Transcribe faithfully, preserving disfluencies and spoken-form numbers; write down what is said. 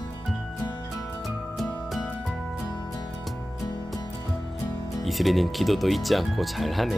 이슬이는 기도도 잊지 않고 잘하네.